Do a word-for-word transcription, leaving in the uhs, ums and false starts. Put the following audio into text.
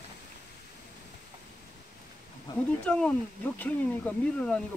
구들장은 역행이니까 밀어나니까.